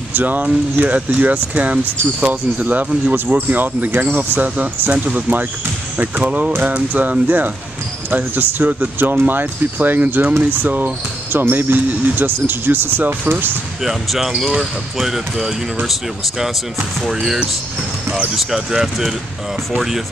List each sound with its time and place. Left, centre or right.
0.1 s speech: right
13.8 s speech: centre